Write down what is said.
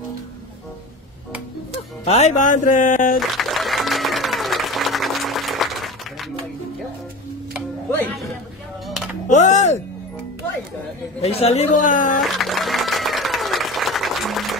500. Uy! May 1,000 ah!